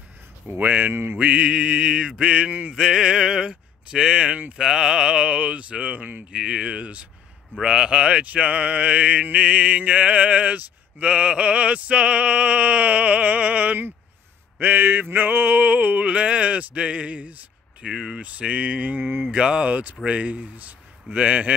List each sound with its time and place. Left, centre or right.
0.5 s mantra: right
1.1 s speech: right
6.3 s speech: centre
7.6 s mantra: centre
19.3 s mantra: centre